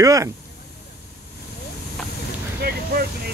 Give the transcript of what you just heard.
Doing? Take it personal.